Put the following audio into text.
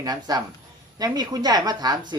หนำซ้ำยังมีคุณยายมาถามซื้อ